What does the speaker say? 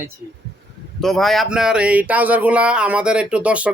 তো ভাই, আপনার এই ট্রাউজারগুলা আমাদের একটু দর্শক।